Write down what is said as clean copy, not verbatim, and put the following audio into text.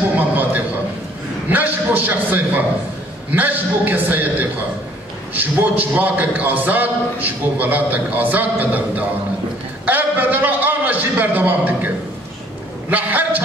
Bo malbatê xwe, ne ji bo şexsê xwe, ne ji bo kesayetê xwe, ji bo civakek azad, ji bo welatek azad bedel dane. Ev bedela ana jî berdewam dike. Li her.